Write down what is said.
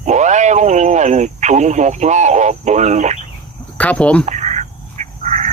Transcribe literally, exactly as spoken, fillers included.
โอ้ยพวกนึงอันศูนย์หกเนาะออกบน ครับผม